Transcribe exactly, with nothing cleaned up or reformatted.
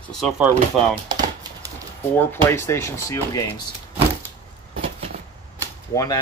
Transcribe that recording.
So, so far we found four PlayStation sealed games, one